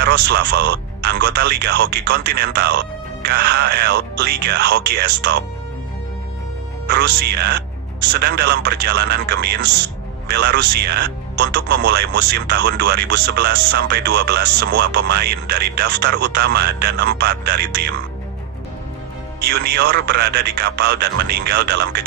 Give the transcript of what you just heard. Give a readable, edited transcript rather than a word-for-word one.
Yaroslavl, anggota Liga Hoki Kontinental, KHL, Liga Hoki Estop. Rusia, sedang dalam perjalanan ke Minsk, Belarusia, untuk memulai musim tahun 2011-12. Semua pemain dari daftar utama dan 4 dari tim junior berada di kapal dan meninggal dalam